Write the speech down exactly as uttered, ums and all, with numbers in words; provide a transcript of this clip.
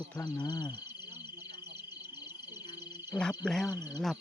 ทุกท่านนะ หลับแล้วหลับ